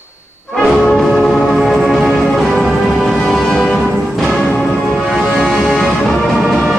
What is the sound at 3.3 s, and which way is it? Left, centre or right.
Music, centre.